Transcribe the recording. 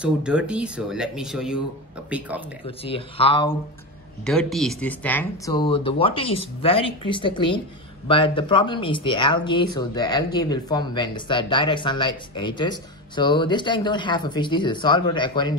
So dirty, so let me show you a pic of that. You could see how dirty is this tank. So the water is very crystal clean, but the problem is the algae. So the algae will form when the direct sunlight hits. So this tank don't have a fish. This is a saltwater aquarium.